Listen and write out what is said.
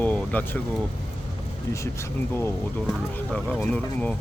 낮 최고 23도 5도를 하다가 오늘은 뭐.